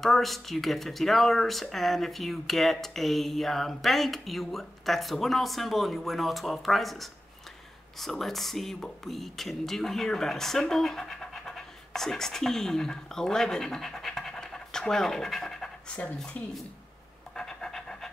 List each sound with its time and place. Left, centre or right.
0.0 s speech: centre
16.3 s speech: left
17.4 s pant: centre